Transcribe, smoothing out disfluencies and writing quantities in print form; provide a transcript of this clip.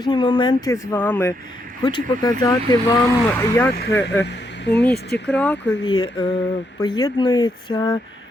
Моменти з вами. Хочу показати вам, як у місті Кракові поєднується.